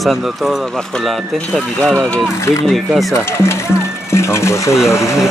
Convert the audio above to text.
Pasando todo bajo la atenta mirada del dueño de casa, don José Yaurimir.